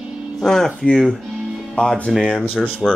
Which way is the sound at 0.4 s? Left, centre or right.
Centre.